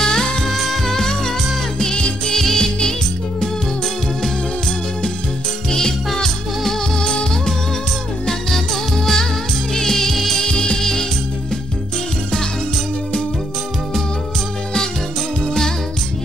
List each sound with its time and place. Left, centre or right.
0.0 s music: left
0.5 s music: centre
0.8 s music: centre
2.0 s music: left
2.3 s music: centre
5.7 s music: left
7.0 s music: left
8.5 s music: centre
10.4 s music: left
10.8 s music: centre
15.4 s music: left